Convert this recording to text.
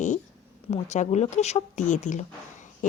এই মোচাগুলোকে সব দিয়ে দিল।